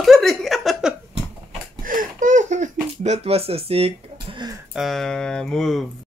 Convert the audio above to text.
Ring out. That was a sick move.